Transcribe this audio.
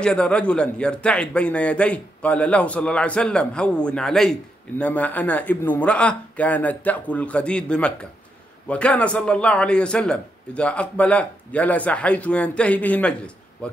رجلا يرتعد بين يديه قال له صلى الله عليه وسلم: هون عليك، إنما أنا ابن امرأة كانت تأكل القديد بمكة. وكان صلى الله عليه وسلم إذا أقبل جلس حيث ينتهي به المجلس.